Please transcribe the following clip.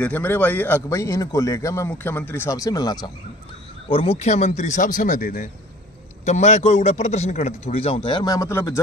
थे मेरे भाई, अक भाई इनको लेकर मैं मुख्यमंत्री साहब से मिलना चाहूँ और मुख्यमंत्री साहब समय दे दें। तो मैं कोई उड़ै प्रदर्शन करने तो थोड़ी जाऊँ था यार, मैं मतलब।